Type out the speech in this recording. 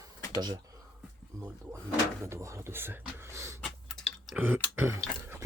Даже 0,2, на 2 градуси.